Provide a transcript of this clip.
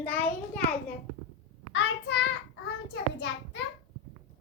Daha yeni geldim. Orta havuç alacaktım.